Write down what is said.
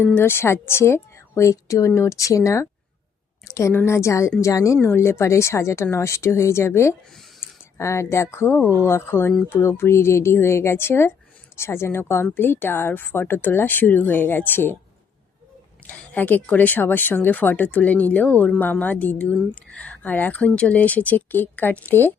সুন্দর সাজছে, ও একটুও নড়ছে না, কেননা জানে নড়লে পারে সাজাটা নষ্ট হয়ে যাবে। আর দেখো ও এখন পুরোপুরি রেডি হয়ে গেছে, সাজানো কমপ্লিট, আর ফটো তোলা শুরু হয়ে গেছে। এক এক করে সবার সঙ্গে ফটো তুলে নিল ওর মামা, দিদুন। আর এখন চলে এসেছে কেক কাটতে।